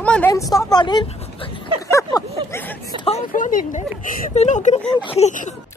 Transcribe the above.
Come on then, stop running. Stop running then. They're not going to help you.